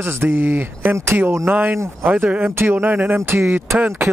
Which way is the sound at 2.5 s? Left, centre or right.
Right.